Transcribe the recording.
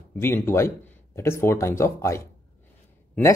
V into I, that is 4 times of I. Next.